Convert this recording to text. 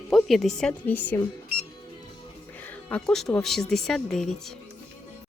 По 58, а коштував 69.